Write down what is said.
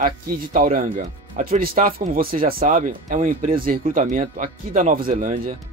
aqui de Tauranga. A Trade Staff, como vocês já sabem, é uma empresa de recrutamento aqui da Nova Zelândia.